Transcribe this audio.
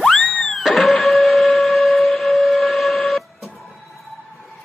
(no speech)